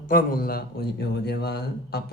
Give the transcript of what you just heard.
അപ്പമുള്ള ഒരു ചോദ്യമാണ്.